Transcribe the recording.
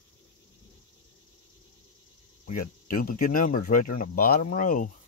We got duplicate numbers right there in the bottom row.